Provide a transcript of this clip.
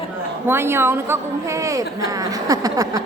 หัวหยองนี่ก็กรุงเทพฯ นะ